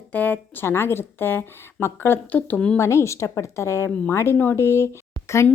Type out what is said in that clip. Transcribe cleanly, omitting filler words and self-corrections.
ಚೆನ್ನಾಗಿರುತ್ತೆ. ಮಕ್ಕಳಂತೂ ತುಂಬಾ ಇಷ್ಟಪಡ್ತಾರೆ. ಮಾಡಿ ನೋಡಿ.